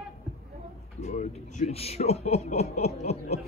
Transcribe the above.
Ty pičo.